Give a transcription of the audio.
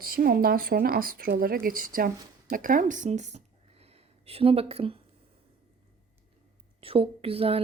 Şimdi ondan sonra astrolara geçeceğim. Bakar mısınız? Şuna bakın. Çok güzel.